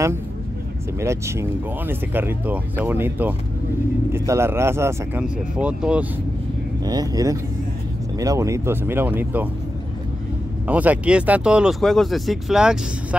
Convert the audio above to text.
Se mira chingón este carrito, está bonito. Aquí está la raza sacándose fotos. Miren, se mira bonito, se mira bonito. Vamos, aquí están todos los juegos de Six Flags.